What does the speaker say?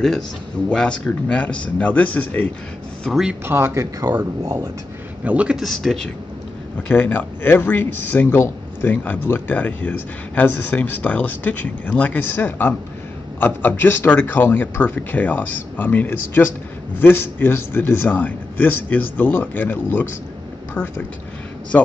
It is the Waskerd Madison. Now this is a 3-pocket card wallet. Now look at the stitching. Okay, now every single thing I've looked at of his has the same style of stitching. And like I said, I've just started calling it perfect chaos. I mean, it's just, this is the design. This is the look, and it looks perfect. So